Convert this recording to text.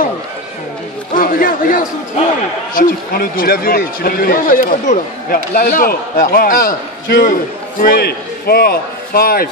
Oh, regarde, regarde son triangle. Là, tu prends le dos. Tu l'as violé, tu l'as violé. Non, il n'y a pas de dos là. Regarde, là, le dos. 1, 2, 3, 4, 5.